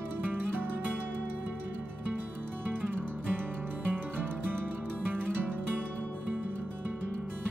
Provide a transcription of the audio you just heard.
(no speech)